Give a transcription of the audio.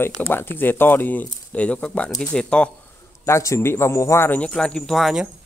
Đấy, các bạn thích rề to thì để cho các bạn cái rề to. Đang chuẩn bị vào mùa hoa rồi nhé, lan kim thoa nhé.